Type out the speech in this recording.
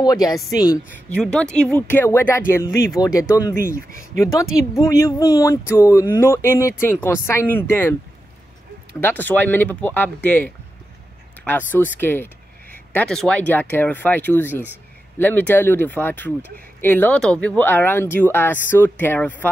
What they are saying. You don't even care whether they live or they don't live. You don't even want to know anything concerning them. That is why many people up there are so scared. That is why they are terrified, Chosens. Let me tell you the far truth. A lot of people around you are so terrified.